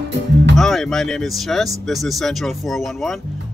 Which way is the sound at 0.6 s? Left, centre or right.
Centre.